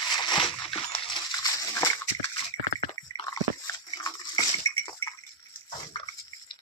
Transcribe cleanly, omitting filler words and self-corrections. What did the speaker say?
(no speech)